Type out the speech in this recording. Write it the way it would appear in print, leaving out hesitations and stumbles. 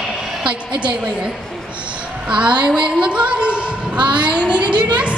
Like a day later. I went in the potty. I need to do nasty.